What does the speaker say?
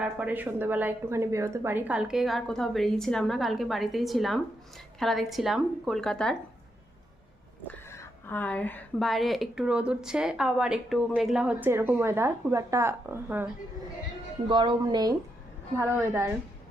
তারপরে সন্ধ্যেবেলা একটুখানি বেরোতে পারি। কালকে আর কোথাও বেরিয়েছিলাম না, কালকে বাড়িতেই ছিলাম, খেলা দেখছিলাম কলকাতার। আর বাইরে একটু রোদ উঠছে, আবার একটু মেঘলা হচ্ছে, এরকম ওয়েদার, খুব একটা গরম নেই, ভালো ওয়েদার।